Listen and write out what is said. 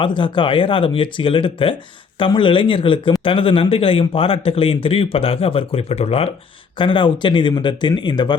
பாதுகாக்க அயராத முயற்சிகள் எடுத்த தமிழ் இளைஞர்களுக்கும் தனது நன்றிகளையும் பாராட்டுகளையும் தெரிவிப்பதாக அவர் குறிப்பிட்டுள்ளார். கனடா உச்சநீதிமன்றத்தின் இந்த